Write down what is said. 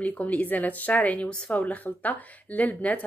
لكم لازالة الشعر، يعني وصفه ولا خلطه. لا البنات.